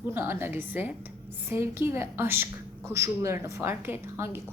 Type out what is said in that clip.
Bunu analiz et. Sevgi ve aşk koşullarını fark et. Hangi